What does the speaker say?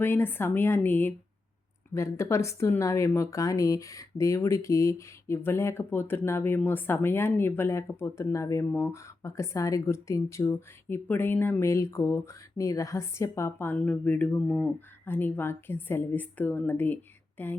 విలువైన సమయాన్ని వ్యర్థపరుస్తున్నావేమో, కానీ దేవుడికి ఇవ్వలేకపోతున్నావేమో, సమయాన్ని ఇవ్వలేకపోతున్నావేమో ఒకసారి గుర్తించు. ఇప్పుడైనా మేల్కో, నీ రహస్య పాపాలను విడువుము అని వాక్యం సెలవిస్తూ ఉన్నది.